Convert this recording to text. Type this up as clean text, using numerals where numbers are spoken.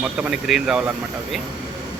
మొత్తం అన్ని గ్రీన్ రావాలన్నమాట అవి.